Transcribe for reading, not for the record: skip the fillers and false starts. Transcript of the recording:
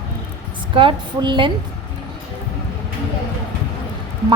Skirt full length.